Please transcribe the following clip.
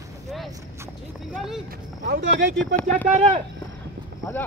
Out हो गई, keeper check कर। आजा।